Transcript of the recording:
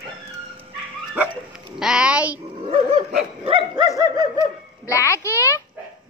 Hi Blackie.